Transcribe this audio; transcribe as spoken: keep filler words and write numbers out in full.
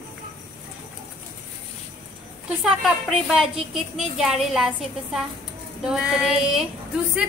तुसा कपड़े बाजी कितनी जारी लासी तुसा? दो थ्री। दूसरे।